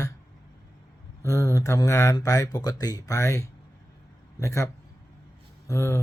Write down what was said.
ทำงานไปปกติไป นะครับ